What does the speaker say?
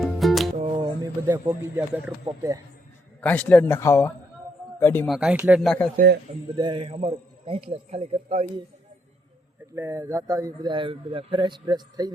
તો અમે બધા પોગી ગયા પેટ્રોલ પંપે કાંસલેટ નખાવા. ગાડીમાં કાંસલેટ નાખે છે. અમે બધા અમારું કાંસલેટ ખાલી કરતા હોઈએ એટલે જતા હોઈએ બધા બધા ફ્રેશ ફ્રેશ થઈ.